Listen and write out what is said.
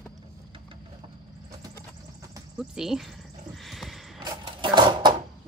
Whoopsie. From